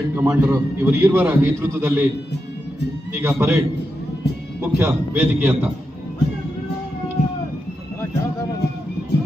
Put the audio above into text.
Commander ಇವರೀರ್ವರ ನೇತೃತ್ವದಲ್ಲಿ ಈಗ parade ಮುಖ್ಯ ವೇದಿಕೆಯತ್ತ.